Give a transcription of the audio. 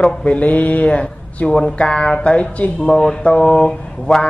គ្រប់វេលា។ ជួនកាលទៅជិះម៉ូតូវ៉ា។